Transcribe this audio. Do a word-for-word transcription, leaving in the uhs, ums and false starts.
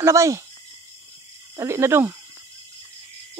Na bay. Dali na dong.